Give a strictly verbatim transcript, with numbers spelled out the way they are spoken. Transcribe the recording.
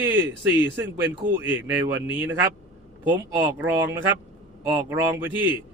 ที่ สี่ ซึ่งเป็นคู่เอกในวันนี้นะครับ ผมออกรองนะครับ ออกรองไปที่